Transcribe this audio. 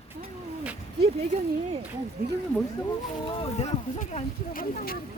아유, 뒤에 배경이. 배경이 멋있어갖고 내가 구석에 앉히라고.